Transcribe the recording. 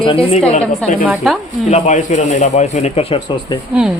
అన్ని కూడా ఐటమ్స్ కొత్త items. అన్నమాట. ఇలా బాయ్స్ వేర్ ఉన్నాయి, ఇలా బాయ్స్ వేర్ నిక్కర్ షర్ట్స్ వస్తాయి.